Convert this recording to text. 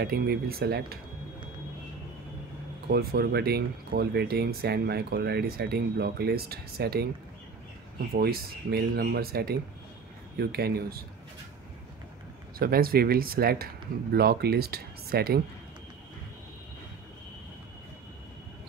Setting we will select call forwarding, call waiting, send my caller ID setting, block list setting, voice mail number setting you can use. So friends, we will select block list setting.